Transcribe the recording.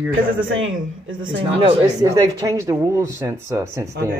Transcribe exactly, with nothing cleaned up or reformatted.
Because it's the same. It's the same. No, it's, it's, no. They've changed the rules since uh, since okay.